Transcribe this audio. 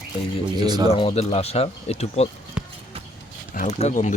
এই যে এই হলো আমাদের লাসা, একটু হালকা গন্ধ।